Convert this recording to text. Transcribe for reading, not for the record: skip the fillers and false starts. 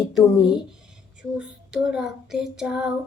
তুমি সুস্থ রাখতে চাও।